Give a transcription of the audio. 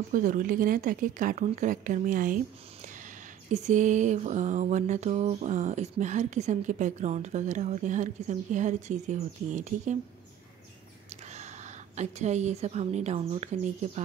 आपको ज़रूर लिखना है ताकि कार्टून करैक्टर में आए इसे, वरना तो इसमें हर किस्म के बैकग्राउंड वगैरह होते हैं, हर किस्म की हर चीज़ें होती हैं, ठीक है। अच्छा, ये सब हमने डाउनलोड करने के बाद।